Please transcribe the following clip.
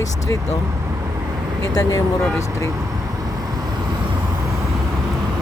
Street, oh. Kita niyo yung Muroor Street.